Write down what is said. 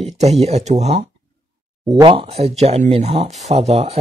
تهيئتها وجعل منها فضاءات.